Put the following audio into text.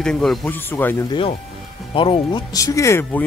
된 걸 보실 수가 있는데요. 바로 우측에 보이는